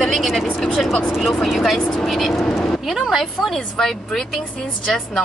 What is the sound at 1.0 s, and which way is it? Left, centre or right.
Speech, centre.